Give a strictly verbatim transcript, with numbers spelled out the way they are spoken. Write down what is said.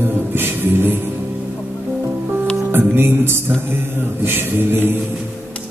בשבילי, אני מצטער בשבילי.